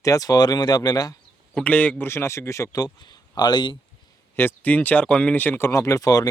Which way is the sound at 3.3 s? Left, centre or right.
Left.